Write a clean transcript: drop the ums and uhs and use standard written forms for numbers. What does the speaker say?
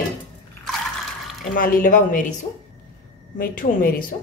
એમાં લીલવા ઉમેરીશું, મીઠું ઉમેરીશું.